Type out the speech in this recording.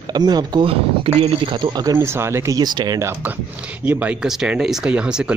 अब मैं आपको क्लियरली दिखाता हूँ। अगर मिसाल है कि ये स्टैंड है आपका, ये बाइक का स्टैंड है, इसका यहाँ से।